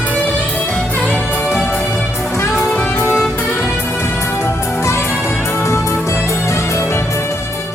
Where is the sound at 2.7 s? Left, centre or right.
Left.